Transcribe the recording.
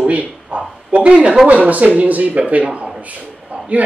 义啊。我跟你讲说，为什么圣经是一本非常好的书啊？因为。